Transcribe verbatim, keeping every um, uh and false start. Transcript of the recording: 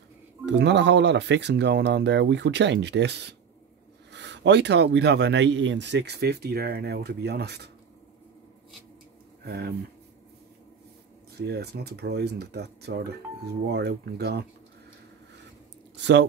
There's not a whole lot of fixing going on there. We could change this. I thought we'd have an eighteen six fifty there now, to be honest. Um. So yeah, it's not surprising that that sort of is wore out and gone. So.